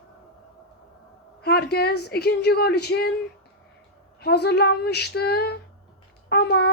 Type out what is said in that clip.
Herkes ikinci gol için hazırlanmıştı ama.